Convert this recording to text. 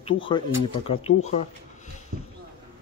Туха и не покатуха.